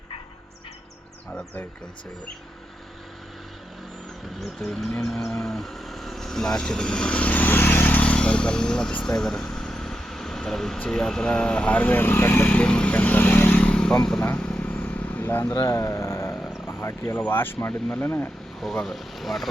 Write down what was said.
ಮಾಡತ್ತ ಕೆಲಸ ಇವು. ಇವತ್ತು ಇನ್ನೇನು ಲಾಸ್ಟ್ ಇದೆ. ಪೈಪೆಲ್ಲ ಬಿಚ್ತಾ ಇದ್ದಾರೆ. ಆ ಥರ ಬಿಚ್ಚಿ ಆ ಥರ ಹಾರ್ವೆ ಅನ್ಕೊಂಡು ಕ್ಲೀನ್ ಮಾಡ್ಕೊಂತಾರೆ ಪಂಪ್ನ. ಇಲ್ಲಾಂದ್ರೆ ಹಾಕಿ ಎಲ್ಲ ವಾಶ್ ಮಾಡಿದ ಮೇಲೆ ಹೋಗೋದು ವಾಟ್ರ್.